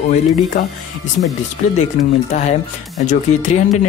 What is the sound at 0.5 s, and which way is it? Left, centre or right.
Speech, left.